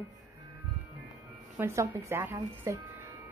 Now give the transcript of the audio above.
When something sad happens, say,